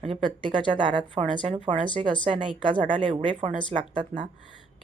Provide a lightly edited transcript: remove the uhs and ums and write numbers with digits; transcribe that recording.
म्हणजे प्रत्येकाच्या दारात फणस आहे आणि फणस एक असं आहे ना, एका झाडाला एवढे फणस लागतात ना.